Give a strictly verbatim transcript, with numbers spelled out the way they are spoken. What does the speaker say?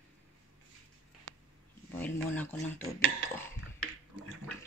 Boil muna ako ng tubig ko.